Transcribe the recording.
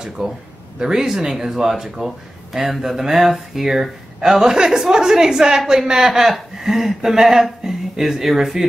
The reasoning is logical, and the math here, although this wasn't exactly math, the math is irrefutable.